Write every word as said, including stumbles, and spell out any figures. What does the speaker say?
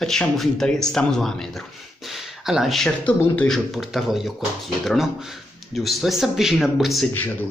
Facciamo finta che stiamo sulla metro. Allora, a un certo punto io ho il portafoglio qua dietro, no? Giusto? E si avvicina al borseggiatore.